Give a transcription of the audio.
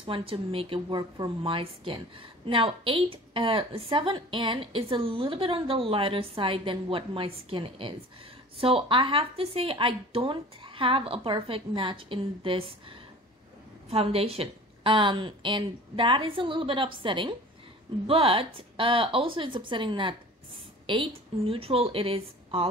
One to make it work for my skin. Now 7N is a little bit on the lighter side than what my skin is. So I have to say I don't have a perfect match in this foundation. And that is a little bit upsetting, but also it's upsetting that 8 neutral it is.